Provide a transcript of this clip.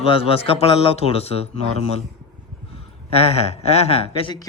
बस बस, कपाळाला लाव थोडस नॉर्मल. हा हा हा हा, कशी.